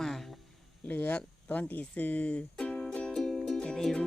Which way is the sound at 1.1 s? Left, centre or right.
Left.